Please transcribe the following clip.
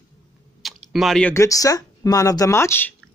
Mario Götze, man of the match.